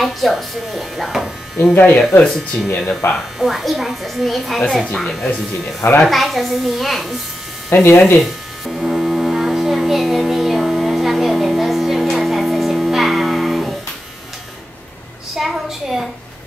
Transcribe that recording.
90年了。应该也20几年了吧？哇，190年才对。 20几年，20几年，好来。 190年。 Andy，Andy。好，顺便就订阅我们上6点钟，顺便下次见，拜。小同学。